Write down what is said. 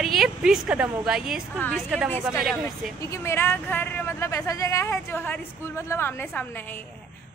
ये 20 कदम होगा, ये स्कूल 20 कदम होगा मेरे घर से, क्योंकि मेरा घर मतलब ऐसा जगह है जो हर स्कूल मतलब आमने सामने ही है।